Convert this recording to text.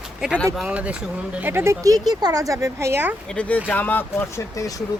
এটাতে বাংলাদেশে home delivery. এটাতে কি কি করা যাবে ভাইয়া? এটাতে জামা কটসেট থেকে শুরু।